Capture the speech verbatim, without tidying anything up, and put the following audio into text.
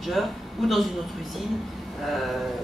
ou dans une autre usine. Euh,